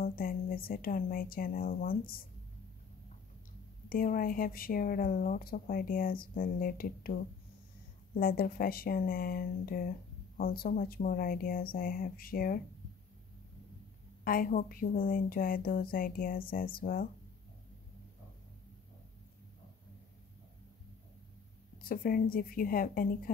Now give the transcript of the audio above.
Then visit on my channel once. There I have shared a lots of ideas related to leather fashion and also much more ideas I have shared. I hope you will enjoy those ideas as well. So friends, if you have any kind